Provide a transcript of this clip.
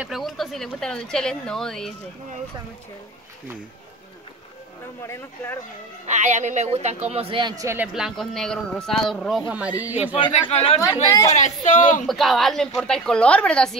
Le pregunto si le gustan los cheles, no, dice. No me gustan los cheles. Los morenos claros me gustan. Ay, a mí me gustan como sean cheles blancos, negros, rosados, rojos, amarillos. No importa el color, sino el corazón. No, cabal, no importa el color, ¿verdad? Sí.